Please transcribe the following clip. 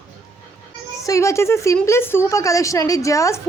So ఇవి వచ్చేసి simply super collection అండి. జస్ట్.